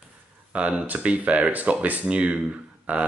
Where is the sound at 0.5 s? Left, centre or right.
Right.